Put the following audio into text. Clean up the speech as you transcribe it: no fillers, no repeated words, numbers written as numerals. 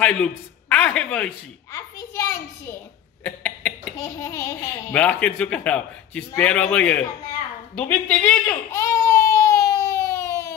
Hilux, a revanche. A fijante. Marca no seu canal. Te espero amanhã. Domingo tem vídeo? Ei!